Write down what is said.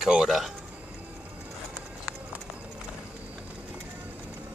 Dakota.